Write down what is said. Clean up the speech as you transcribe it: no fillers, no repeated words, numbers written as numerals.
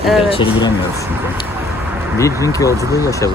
Evet. İçeri giremiyoruz çünkü. Bir ring yolculuğu yaşadık.